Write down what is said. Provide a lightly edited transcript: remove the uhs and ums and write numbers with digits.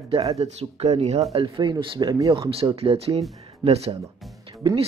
عدد سكانها 2735 نسمة. بالنسبة.